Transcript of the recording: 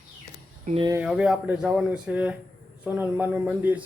ને હવે આપણે જવાનું છે સોનલમાનું મંદિર.